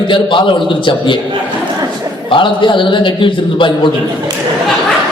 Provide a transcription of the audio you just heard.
பாலம் விழுந்துருச்சு. அப்படியே பாலத்தையே அதுல தான் கட்டி வச்சிருந்துருப்பாங்க போட்டு.